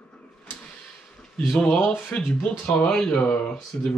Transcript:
Ils ont vraiment fait du bon travail, ces développeurs.